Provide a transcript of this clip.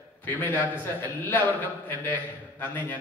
Female artist, എല്ലാവർക്കും എന്റെ നന്ദി ഞാൻ.